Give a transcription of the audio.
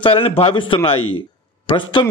భావిస్తున్నాయి. ప్రస్తుతం.